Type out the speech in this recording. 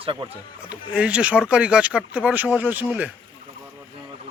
করছে। তো এই যে সরকারি গাছ কাটতে পারে সমাজবাসী মিলে?